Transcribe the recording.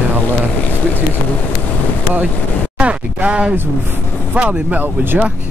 I'll speak to you soon. Bye. Alright guys, we've finally met up with Jack.